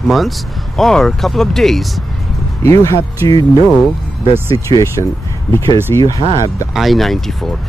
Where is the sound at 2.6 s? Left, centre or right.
Left.